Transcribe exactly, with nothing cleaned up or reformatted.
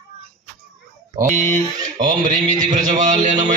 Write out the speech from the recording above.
ओम ह्रीं इति प्रज्वाल्य नमः।